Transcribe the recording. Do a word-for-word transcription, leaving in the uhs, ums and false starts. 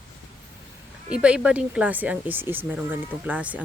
Iba-iba din klase ang is-is. Merong ganitong klase ang